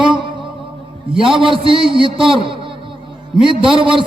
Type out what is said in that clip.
यावर्षी इतर मी दरवर्षी.